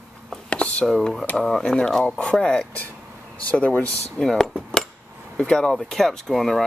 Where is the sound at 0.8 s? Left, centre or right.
Centre.